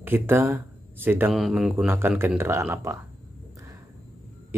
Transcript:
Kita sedang menggunakan kendaraan apa.